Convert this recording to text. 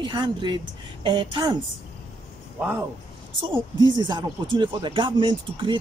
300 tons. Wow. So this is an opportunity for the government to create.